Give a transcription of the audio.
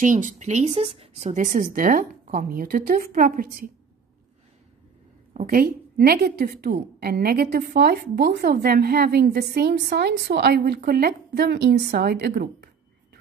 Changed places, so this is the commutative property. Okay, negative 2 and negative 5, both of them having the same sign, so I will collect them inside a group.